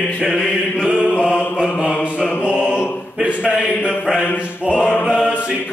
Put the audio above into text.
Till he blew up amongst the wall, which made the French for mercy.